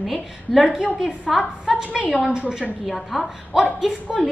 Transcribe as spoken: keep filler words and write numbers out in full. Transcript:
ने लड़कियों के साथ सच में यौन शोषण किया था और इसको।